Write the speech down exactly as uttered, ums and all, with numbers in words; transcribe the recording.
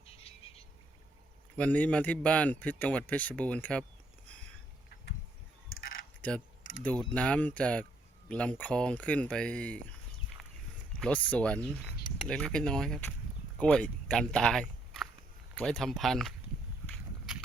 วันนี้มาที่บ้านเพชรจังหวัดเพชรบูรณ์ครับ จะดูดน้ำจากลำคลองขึ้นไป รดสวน เล็กๆน้อยๆครับ กล้วยกันตาย ไว้ทำพันธุ์